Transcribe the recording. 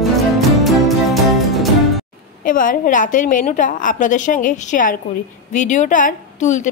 এবার রাতের মেনুটা আপনাদের সঙ্গে শেয়ার করি। ভিডিওটা আর তুলতে